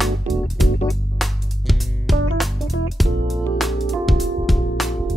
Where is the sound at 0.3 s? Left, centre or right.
Right.